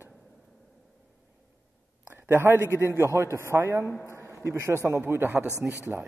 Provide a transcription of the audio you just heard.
Der Heilige, den wir heute feiern, liebe Schwestern und Brüder, hat es nicht leicht.